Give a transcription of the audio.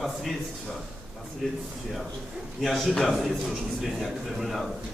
Последствия неожиданные с точки зрения Кремля.